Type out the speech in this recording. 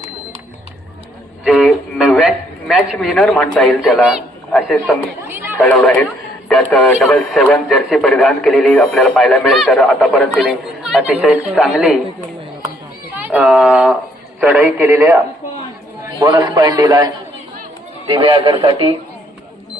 जे match winner म्हणता येईल त्याला, असे खेळाडू आहेत. त्यात 77 जर्सी परिधान केलेली आपल्याला पाहायला मिळेल. तर आतापर्यंत तिने अतिशय चांगली चढाई केलेली आहे. बोनस पॉईंट दिलाय दिवेआगरसाठी.